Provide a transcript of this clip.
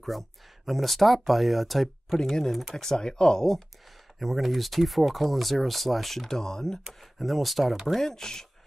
I'm going to start by putting in an XIO, and we're going to use T4:0/done, and then we'll start a branch.